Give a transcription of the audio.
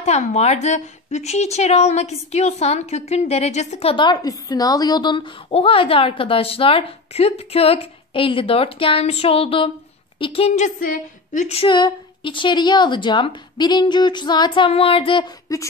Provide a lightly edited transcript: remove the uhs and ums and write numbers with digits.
Vardı. 3'ü içeri almak istiyorsan kökün derecesi kadar üstüne alıyordun. O halde arkadaşlar küp kök 54 gelmiş oldu. İkincisi 3'ü içeriye alacağım. Birinci 3 zaten vardı. 3'ü